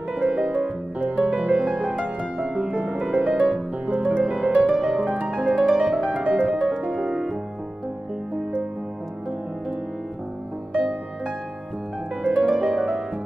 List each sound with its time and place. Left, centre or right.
0.1 s music: centre
5.5 s harp: centre
5.8 s music: right
10.7 s music: right